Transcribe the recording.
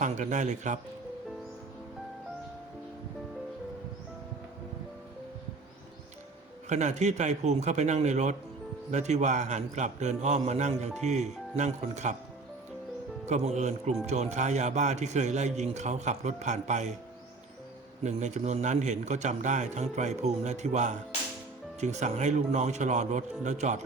ฟังกันได้เลยครับ ขณะที่ไตรภูมิเข้าไปนั่งในรถและทิวาหันกลับเดินอ้อมมานั่งอย่างที่นั่งคนขับ ก็บังเอิญกลุ่มโจรค้ายาบ้าที่เคยไล่ยิงเขาขับรถผ่านไป หนึ่งในจำนวนนั้นเห็นก็จำได้ทั้งไตรภูมิและทิวา จึงสั่งให้ลูกน้องชะลอรถแล้วจอด